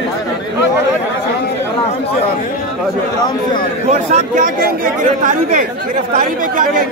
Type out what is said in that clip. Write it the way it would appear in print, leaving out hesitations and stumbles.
गौर साहब क्या कहेंगे गिरफ्तारी पे क्या कहेंगे?